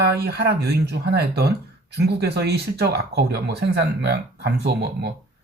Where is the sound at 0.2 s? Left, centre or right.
Right.